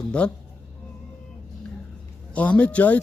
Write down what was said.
Ahmet Cahit.